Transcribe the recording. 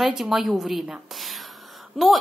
Мое время. Но